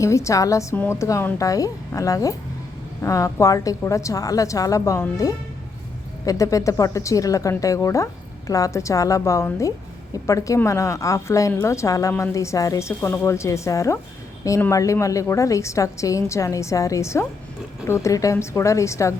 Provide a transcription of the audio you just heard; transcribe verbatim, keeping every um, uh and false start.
ఇవి చాలా స్మూత్గా ఉంటాయి. అలాగే క్వాలిటీ కూడా చాలా చాలా బాగుంది. పెద్ద పెద్ద పట్టు చీరల కంటే కూడా క్లాత్ చాలా బాగుంది. ఇప్పటికే మన ఆఫ్లైన్లో చాలామంది ఈ శారీస్ కొనుగోలు చేశారు. నేను మళ్ళీ మళ్ళీ కూడా రీస్టాక్ చేయించాను ఈ శారీస్. Two three times కూడా రీస్టాక్.